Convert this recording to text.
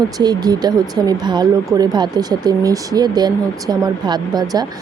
হচ্ছে এই ঘিটা হচ্ছে আমি ভালো করে ভাতের সাথে মিশিয়ে দেন হচ্ছে আমার ভাত ভাজা।